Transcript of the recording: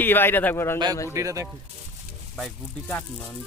বাইরে থাকবো রমজান মাসে। ভাই গুড্ডিটা দেখো ভাই, গুড্ডি কাট।